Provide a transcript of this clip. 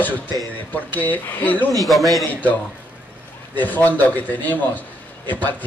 Ustedes, porque el único mérito de fondo que tenemos es participar.